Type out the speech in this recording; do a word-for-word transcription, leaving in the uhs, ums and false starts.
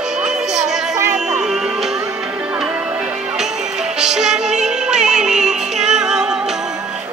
生命为你跳动。